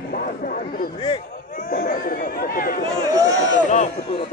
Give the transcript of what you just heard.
Masih Andri. Kembali Andri masih mencoba.